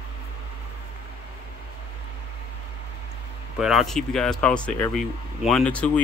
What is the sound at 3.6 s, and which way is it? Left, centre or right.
Speech, centre.